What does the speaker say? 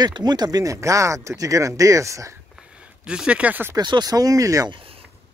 Muito abnegado, de grandeza, dizer que essas pessoas são 1 milhão.